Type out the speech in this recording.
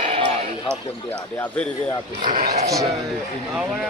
We have them there. They are very rare to see them in.